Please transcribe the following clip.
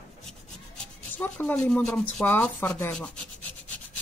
تبارك الله الليمون راه متوفر دابا.